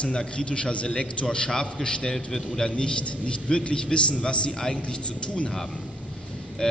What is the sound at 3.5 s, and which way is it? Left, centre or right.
A man's voice, left.